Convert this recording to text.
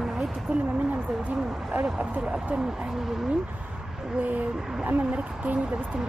نعد كل ما منها مزودين ونتقرب أكتر وأكتر من أهل اليمين. وأما الملك التاني ده باستمرار.